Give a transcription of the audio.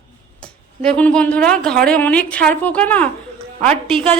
দেখুন বন্ধুরা, ঘরে অনেক ছাড় পোকা না, আর টিকা।